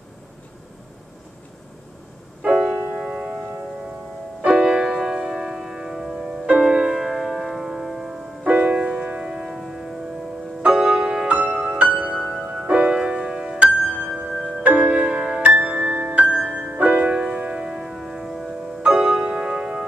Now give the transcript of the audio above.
(no speech)